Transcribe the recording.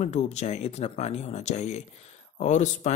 में डूब जाएं, इतना पानी होना चाहिए। और उस पानी।